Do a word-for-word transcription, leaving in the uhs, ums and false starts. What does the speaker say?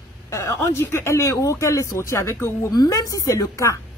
Euh, on dit qu'elle est, oh, qu'elle est sortie avec eux, même si c'est le cas.